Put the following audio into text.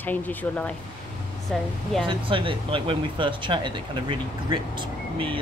Changes your life. So yeah. So that like when we first chatted, it kind of really gripped me.